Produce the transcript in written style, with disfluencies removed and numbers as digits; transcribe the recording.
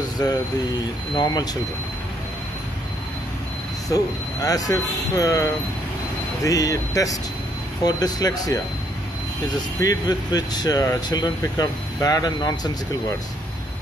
The normal children. So, as if the test for dyslexia is the speed with which children pick up bad and nonsensical words.